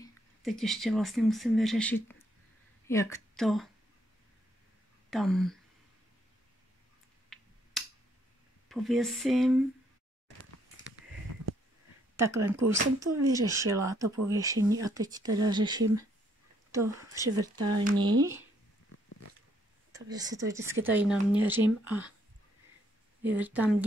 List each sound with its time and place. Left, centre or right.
0.0 s a woman's voice: centre
5.1 s speech: centre
7.3 s a sound: centre
8.6 s speech: centre
12.2 s speech: centre
14.0 s speech: right
14.3 s speech: centre
19.9 s speech: centre
23.2 s speech: centre